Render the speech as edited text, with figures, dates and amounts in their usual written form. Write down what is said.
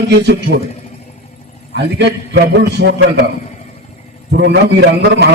చేసి చూడండి. అందుకే ట్రబుల్ షూటర్ అంటారు. ఇప్పుడున్న మీరందరూ.